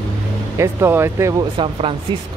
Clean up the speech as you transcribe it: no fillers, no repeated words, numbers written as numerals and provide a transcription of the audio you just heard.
Esto, San Francisco.